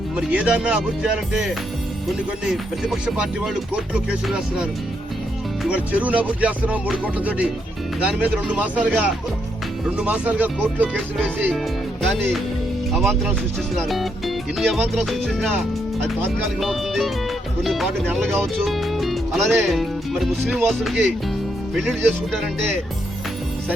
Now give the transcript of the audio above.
మరి ఏదన్నా అభివృద్ధి చేయాలంటే కొన్ని కొన్ని ప్రతిపక్ష పార్టీ వాళ్ళు కోర్టులో కేసులు వేస్తున్నారు. ఇవాళ చెరువును అభివృద్ధి చేస్తున్నాం 3 కోట్లతోటి, దాని మీద 2 మాసాలుగా కోర్టులో కేసులు వేసి దాన్ని అవాంతరాలు సృష్టిస్తున్నారు. ఎన్ని అవాంతరాలు సృష్టించినా అది తాత్కాలికం అవుతుంది, కొన్ని పాటు నెలలు కావచ్చు. అలానే మరి ముస్లిం వాసులకి పెళ్లిళ్ళు చేసుకుంటారంటే.